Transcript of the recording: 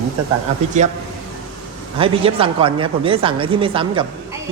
จะสั่งอ่ะพี่เจี๊ยบ ให้พี่เจี๊ยบสั่งก่อนไงผมจะได้สั่งไอ้ที่ไม่ซ้ำกับ